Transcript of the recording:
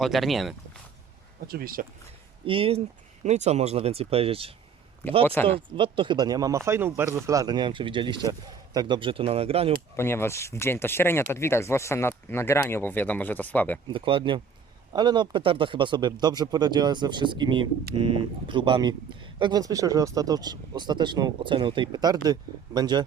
Ogarniemy. Oczywiście. No i co można więcej powiedzieć? Ocena. Wad to chyba nie ma. Ma fajną bardzo flarę, nie wiem, czy widzieliście tak dobrze to na nagraniu. Ponieważ w dzień to średnio tak widać, zwłaszcza na nagraniu, bo wiadomo, że to słabe. Dokładnie. Ale no petarda chyba sobie dobrze poradziła ze wszystkimi próbami. Tak więc myślę, że ostateczną oceną tej petardy będzie.